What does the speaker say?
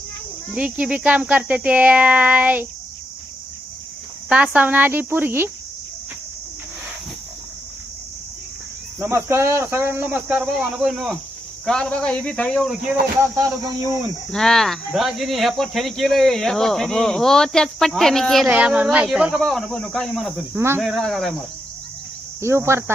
लिकी बी काम करते ते. तासावून आली पुरगी. नमस्कार सगळ्यांना, नमस्कार भाऊ आणि बहिण. काल बघा हे बी थळी एवढं केलंय काल तालुक्यात येऊन. दाजीने ह्या पठ्ठ्याने केलंय, ह्या पठ्ठ्याने. हो, त्याच पठ्ठ्याने केलंय, आम्हाला माहित आहे. बरं का भावानं बहिण, काही म्हणा तुम्ही. मग? लय राग आलाय मला. येऊ परता.